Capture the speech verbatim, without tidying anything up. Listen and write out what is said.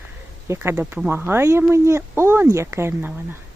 Яка допомагає мені, он яка вона.